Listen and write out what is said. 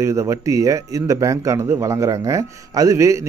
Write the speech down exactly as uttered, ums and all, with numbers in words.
வட்டியை இந்த பேங்க்கானது வழங்குறாங்க. அதுவே.